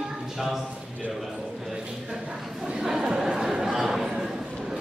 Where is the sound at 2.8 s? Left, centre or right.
Centre.